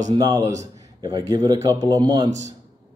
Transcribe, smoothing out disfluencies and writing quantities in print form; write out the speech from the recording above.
If I give it a couple of months,